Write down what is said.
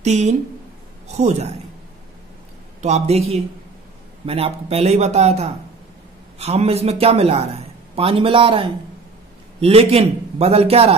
3 हो जाए। तो आप देखिए, मैंने आपको पहले ही बताया था, हम इसमें क्या मिला रहे हैं, पानी मिला रहे हैं, लेकिन बदल क्या रहा।